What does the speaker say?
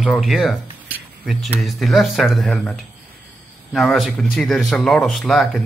Out here, which is the left side of the helmet. Now as you can see, there is a lot of slack in